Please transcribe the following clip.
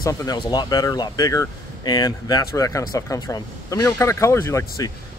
Something that was a lot better, a lot bigger, and that's where that kind of stuff comes from. Let me know what kind of colors you'd like to see.